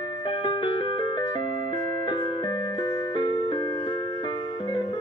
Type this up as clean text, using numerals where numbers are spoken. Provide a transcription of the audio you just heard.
(no speech)